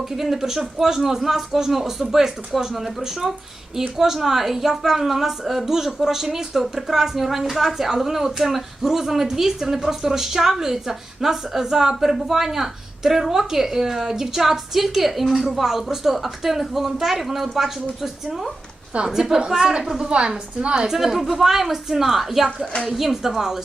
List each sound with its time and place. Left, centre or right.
0.0 s a woman's voice: centre
2.5 s speech: centre
3.0 s a woman's voice: centre
15.6 s a woman's voice: centre
20.1 s a woman's voice: right
20.8 s a woman's voice: centre